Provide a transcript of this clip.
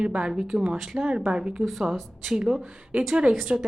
Barbecue মশলা আর barbecue sauce ছিল। এছাড়া extra.